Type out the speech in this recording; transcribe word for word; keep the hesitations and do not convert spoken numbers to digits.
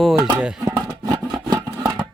이제.